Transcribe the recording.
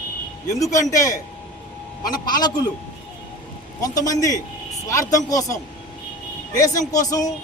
ఎందుకంటే మన పాలకులు కొంతమంది స్వార్థం కోసం, దేశం కోసం.